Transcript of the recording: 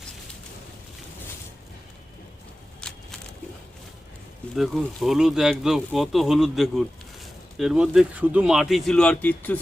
দেখুন হলুদ, একদম কত হলুদ দেখুন। এর মধ্যে শুধু মাটি ছিল আর কিচ্ছু।